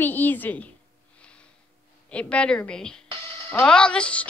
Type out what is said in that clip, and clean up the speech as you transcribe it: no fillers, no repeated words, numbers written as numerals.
Be easy. It better be. Oh, this.